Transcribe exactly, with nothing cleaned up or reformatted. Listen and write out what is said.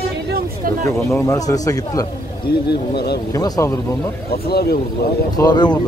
Yok yok, onlar Mercedes'e gittiler. Değil değil bunlar abi. Kime saldırdı onlar? Atıl abiye vurdular ya. Atıl abiye vurdular.